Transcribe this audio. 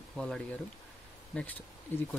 వాళ్ళు అడిగారు. నెక్స్ట్ ఇది.